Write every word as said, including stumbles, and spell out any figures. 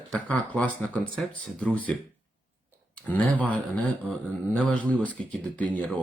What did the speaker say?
Така класна концепція, друзі. Не, не, неважливо, скільки дитині років.